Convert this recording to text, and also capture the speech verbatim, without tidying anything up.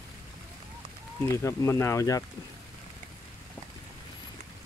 นี่ครับมะนาวยักษ์